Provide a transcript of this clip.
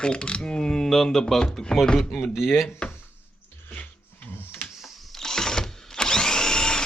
Kokusundan da baktık mazot mu diye.